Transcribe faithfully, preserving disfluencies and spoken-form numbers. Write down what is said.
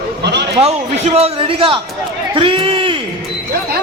भाऊ, विशू भाऊ, रेडी का? थ्री.